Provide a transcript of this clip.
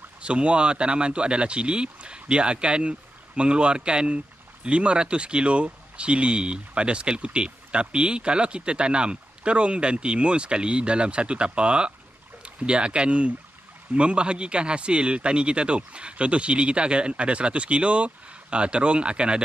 Semua tanaman tu adalah cili, dia akan mengeluarkan 500 kilo cili pada sekali kutip. Tapi kalau kita tanam terung dan timun sekali dalam satu tapak, dia akan membahagikan hasil tani kita tu. Contoh cili kita akan ada 100 kilo, terung akan ada